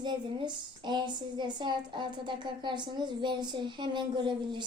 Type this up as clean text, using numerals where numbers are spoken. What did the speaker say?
İzlediniz. Eğer siz de saat 6'da kalkarsanız Venüs'ü hemen görebilirsiniz.